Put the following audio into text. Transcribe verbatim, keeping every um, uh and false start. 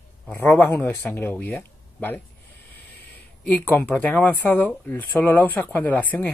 Robas uno de sangre o vida, ¿vale? Y con Protean avanzado solo la usas cuando la acción es